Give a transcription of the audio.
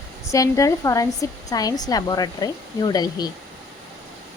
Central Forensic Science Laboratory, New Delhi.